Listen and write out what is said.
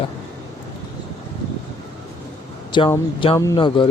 Jamnagar.